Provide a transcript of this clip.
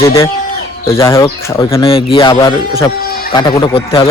তো যাই হোক, ওইখানে গিয়ে আবার সব কাটাকুটো করতে হবে।